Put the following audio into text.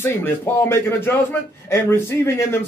Seemly. Is Paul making a judgment? And receiving in them.